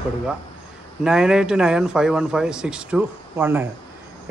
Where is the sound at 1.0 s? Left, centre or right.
Centre.